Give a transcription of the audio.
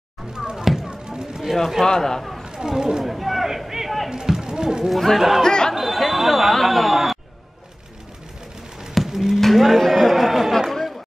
いや、ファーだ。おお、抑えた。アンド、天皇、アンド。